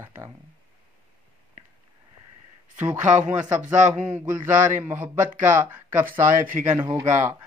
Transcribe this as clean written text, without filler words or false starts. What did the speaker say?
चाहता हूँ। सूखा हुआ सब्ज़ा हूँ गुलजार मोहब्बत का, कब साया फिगन होगा।